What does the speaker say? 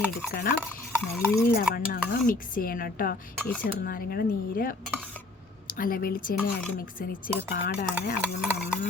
എടുക്കണം. നല്ലവണ്ണം അങ്ങ് മിക്സ് ചെയ്യണം കേട്ടോ. ഈ ചെറുനാരങ്ങയുടെ നീര് അല്ല വെളിച്ചെണ്ണയായിട്ട് മിക്സ് ചെയ്യാൻ ഇച്ചിരി പാടാണ്. അതുകൊണ്ട്.